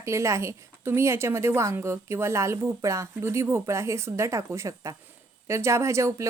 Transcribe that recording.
टाकलेलं आहे. तुम्ही याच्यामध्ये वांग किंवा लाल भोपळा, दुधी भोपळा हे सुद्धा टाकू शकता. तर ज्या भाज्या उपलब्ध.